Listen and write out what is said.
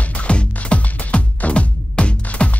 (no speech)